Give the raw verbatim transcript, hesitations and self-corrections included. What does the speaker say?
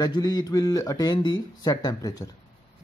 Gradually it will attain the set temperature.